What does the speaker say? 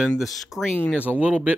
And the screen is a little bit